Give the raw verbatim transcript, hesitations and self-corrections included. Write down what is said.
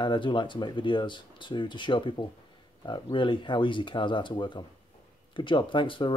And I do like to make videos to, to show people uh, really how easy cars are to work on. Good job. Thanks for